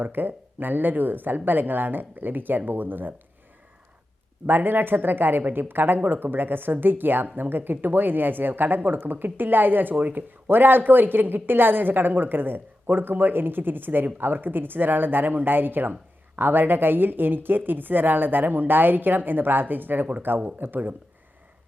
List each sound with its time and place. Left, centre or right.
0.0 s speech: right
4.4 s speech: right